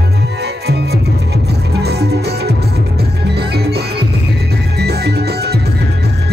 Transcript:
(no speech)